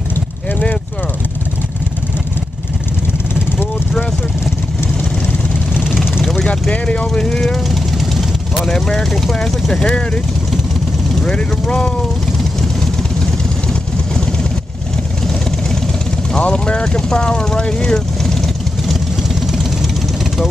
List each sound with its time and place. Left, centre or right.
6.7 s vehicle: left
7.1 s vehicle: centre
7.6 s vehicle: centre
11.1 s vehicle: centre
16.3 s speech: centre